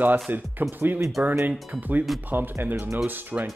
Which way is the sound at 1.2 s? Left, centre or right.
Centre.